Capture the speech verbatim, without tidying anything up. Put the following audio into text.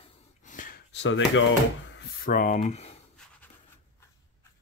So they go from